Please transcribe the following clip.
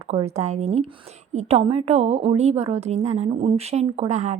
ಮಾಡ್ಕೊಳ್ತಾ ಇದ್ದೀನಿ. ಈ ಟೊಮೆಟೊ ಹುಳಿ ಬರೋದ್ರಿಂದ ನಾನು ಹುಣ್ಸೆಹಣ್ಣು ಕೂಡ ಆ್ಯಡ್.